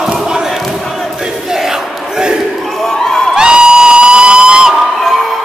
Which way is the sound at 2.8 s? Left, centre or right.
Centre.